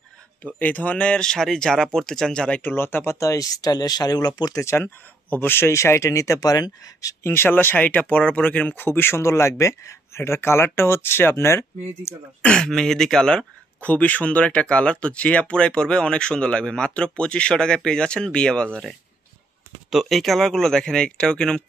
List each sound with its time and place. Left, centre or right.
0.6 s speech: left
2.6 s speech: left
3.2 s speech: left
4.6 s speech: left
7.2 s speech: left
9.2 s speech: left
12.4 s speech: centre
13.7 s speech: centre
19.9 s speech: centre